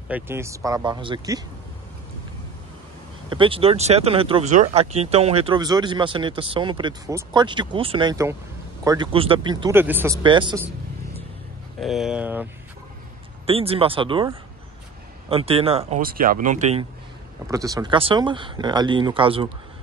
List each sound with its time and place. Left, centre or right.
0.1 s speech: centre
3.3 s speech: centre
11.8 s speech: centre
13.5 s speech: centre
17.5 s speech: centre